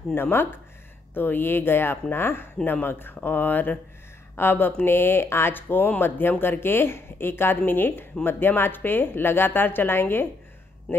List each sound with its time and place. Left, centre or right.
0.1 s speech: left